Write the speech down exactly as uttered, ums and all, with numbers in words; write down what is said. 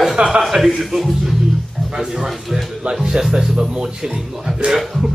Like Chef Special, but more chili. Yeah.